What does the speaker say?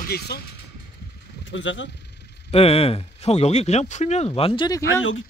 게 있어? 견사가? 예, 예. 형 여기 그냥 풀면 완전히 그냥. 아니 여기.